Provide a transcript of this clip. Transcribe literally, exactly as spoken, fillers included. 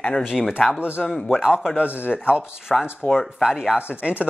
Energy metabolism. What ALCAR does is it helps transport fatty acids into the